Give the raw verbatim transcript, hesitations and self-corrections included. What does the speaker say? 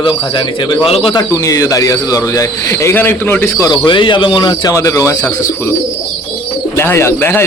একদম খাঁচা নিচে। বেশ ভালো কথা, টুনি এই যে দাঁড়িয়ে আছে দরজায়। এইখানে একটু নোটিস করো, হয়েই যাবে মনে হচ্ছে আমাদের রোম্যান্স সাকসেসফুল। দেখা যাক, দেখা।